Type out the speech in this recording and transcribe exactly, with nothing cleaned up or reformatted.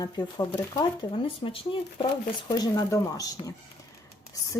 Напівфабрикати. Вони смачні, правда, схожі на домашні.